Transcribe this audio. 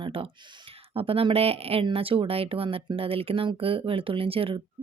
കേട്ടോ. അപ്പോൾ നമ്മുടെ എണ്ണ ചൂടായിട്ട് വന്നിട്ടുണ്ട്. അതിലേക്ക് നമുക്ക് വെളുത്തുള്ളിയും.